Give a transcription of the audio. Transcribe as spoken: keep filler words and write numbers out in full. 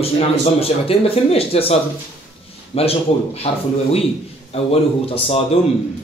باش نعمل ضم شفتين ما ثماش تصادم. مالاش نقولوا؟ حرف الواوي أوله تصادم.